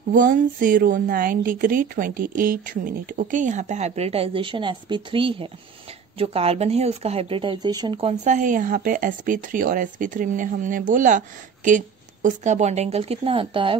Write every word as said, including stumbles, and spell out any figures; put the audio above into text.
One zero nine degree twenty eight minute. Okay, यहाँ पे hybridisation S P three है। जो कार्बन है उसका हाइब्रिडाइजेशन कौन सा है यहाँ पे S P three, और S P three में हमने बोला कि उसका बॉन्ड एंगल कितना आता है?